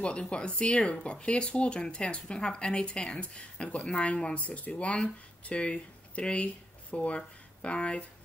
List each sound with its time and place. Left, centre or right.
0.0 s speech: left